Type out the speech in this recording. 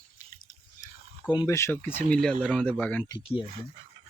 কম বেশ সব কিছু মিলিয়ে আল্লাহর আমাদের বাগান ঠিকই আছে।